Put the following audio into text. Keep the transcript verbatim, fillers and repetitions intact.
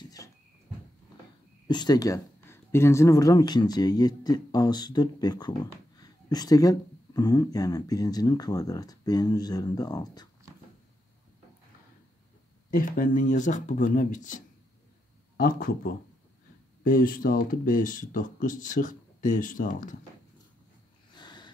Üstə gəl. Birincini vururam ikinciyə. yeddi A üstü dörd B kubu. Üstə gəl bunun, yəni birincinin kvadratı. B-nin üzərində altı. F bəndini yazaq, bu bölmə bitsin. A kubu B üstü altı, B üstü doqquz çıx D üstü altı.